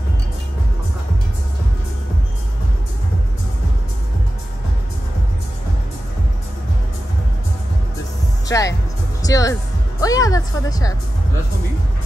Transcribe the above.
Try. Cheers. Oh yeah, that's for the chef. That's for me?